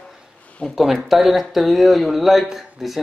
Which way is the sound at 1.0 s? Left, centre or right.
Centre.